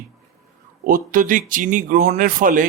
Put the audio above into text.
অত্যধিক চিনি গ্রহণের ফলে।